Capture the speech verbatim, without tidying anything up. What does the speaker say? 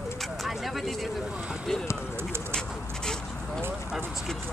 I never did this before. I did it already. I haven't skipped.